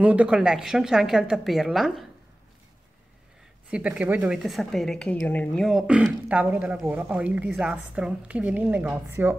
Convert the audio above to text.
Nude Collection, c'è anche Altaperla. Sì, perché voi dovete sapere che io nel mio tavolo da lavoro ho il disastro. Chi viene in negozio